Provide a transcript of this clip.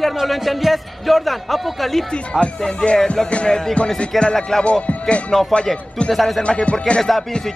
No lo entendí, es Jordan, Apocalipsis. Atendí lo que me dijo, ni siquiera la clavó. Que no falle, tú te sales del margen porque eres Da Vinci.